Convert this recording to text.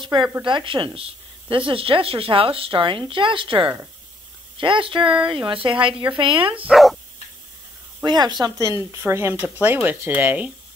Spirit Productions. This is Jester's House starring Jester. Jester, you want to say hi to your fans? We have something for him to play with today.